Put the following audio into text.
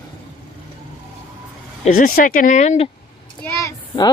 Is this secondhand? Yes.